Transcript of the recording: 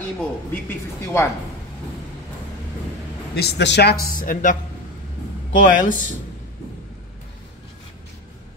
Imo BP51. This is the shocks and the coils.